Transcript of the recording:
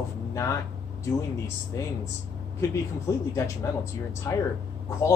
Of not doing these things could be completely detrimental to your entire quality.